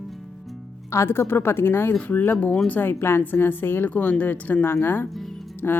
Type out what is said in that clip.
அதுக்கப்புறம் பார்த்திங்கன்னா இது ஃபுல்லாக போன்சாய் பிளான்ஸுங்க. சேலுக்கும் வந்து வச்சுருந்தாங்க.